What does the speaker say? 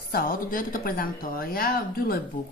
Sot do doja të të prezantoja dy lloj.